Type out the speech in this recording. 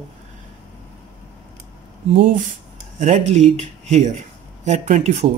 Move red lead here at 24.